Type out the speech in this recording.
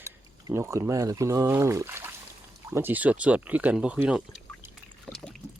ยกขึ้นมาเลยพี่น้อง มันสิสวดๆคือกันบ่พี่น้อง